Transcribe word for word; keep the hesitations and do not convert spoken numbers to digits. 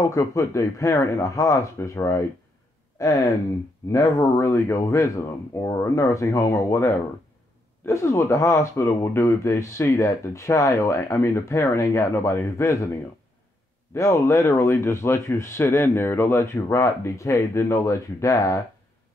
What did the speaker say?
Could put their parent in a hospice, right, and never really go visit them, or a nursing home or whatever. This is what the hospital will do if they see that the child, I mean the parent ain't got nobody visiting them. They'll literally just let you sit in there. They'll let you rot, decay, then they'll let you die.